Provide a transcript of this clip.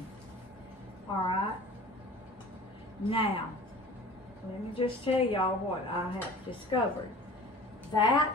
All right. Now, let me just tell y'all what I have discovered. That